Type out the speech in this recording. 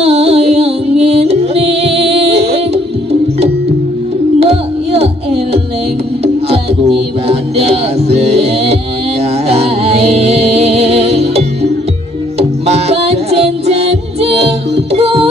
Kaya ngene, mbok yo eling janjimu ndek biyen kae. Pancen janji.